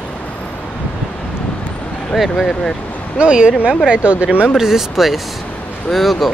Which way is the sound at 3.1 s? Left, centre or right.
Right.